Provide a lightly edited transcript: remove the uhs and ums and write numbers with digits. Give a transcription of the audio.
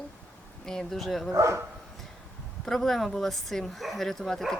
І дуже велика проблема була з цим рятувати такі.